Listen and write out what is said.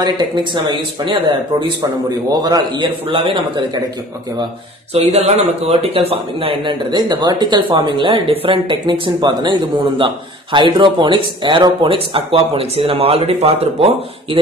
மாதிரி டெக்னிக்ஸ் நம்ம யூஸ் பண்ணி அதை ப்ரொடியூஸ் பண்ண முடியும். ஓவரால் இயர் ஃபுல்லாவே நமக்கு அது கிடைக்கும். ஓகேவா? சோ இதெல்லாம் நமக்கு வெர்டிகல் ஃபார்மிங்னா என்னன்றது. இந்த வெர்டிகல் ஃபார்மிங்ல டிஃபரெண்ட் டெக்னிக்ஸ் பார்த்தோம்னா இது மூணு தான். Hydroponics, aeroponics, aquaponics. இது நம்ம ஆல்ரெடி பார்த்திருப்போம். இதை.